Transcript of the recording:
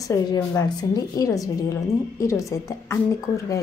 Suryam vlogs అండి. ఈరోజు వీడియోలోని ఈరోజు అయితే అన్ని కూరగాయలు.